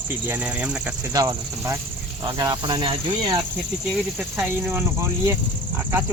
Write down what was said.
આપી દે અને એમને કશે જવાનું છે બહાર. તો આગળ આપણને આ જોઈએ આ ખેતી કેવી રીતે થાય એનો અનુભવ લઈએ. આ કાચું.